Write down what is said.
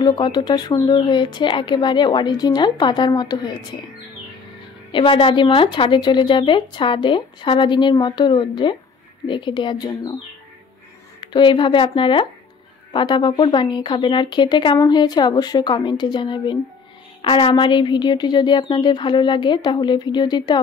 কতটা সুন্দর হয়েছে, একেবারে অরিজিনাল পাতার মতো হয়েছে। এবার দাদিমা ছাদে চলে যাবে, ছাদে সারাদিনের মতো রোদ্রে রেখে দেওয়ার জন্য। তো এইভাবে আপনারা পাতা পাঁপড় বানিয়ে খাবেন, আর খেতে কেমন হয়েছে অবশ্যই কমেন্টে জানাবেন। আর আমার এই ভিডিওটি যদি আপনাদের ভালো লাগে তাহলে ভিডিওটিতে